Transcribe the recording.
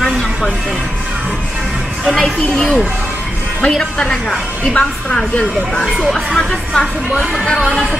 Kanyang content. And I feel you. Mahirap talaga. Ibang struggle, diba? So, as much as possible, magkaroon ng